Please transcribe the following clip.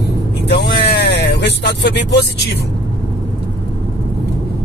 Então o resultado foi bem positivo.